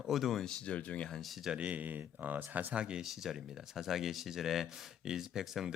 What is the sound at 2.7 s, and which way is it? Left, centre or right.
Speech, right.